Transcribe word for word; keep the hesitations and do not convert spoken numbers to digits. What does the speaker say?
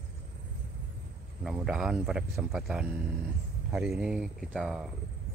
Mudah-mudahan pada kesempatan hari ini kita.